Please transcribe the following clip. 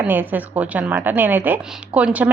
వేసేసుకోవచ్చు అనమాట. నేనైతే కొంచెమే.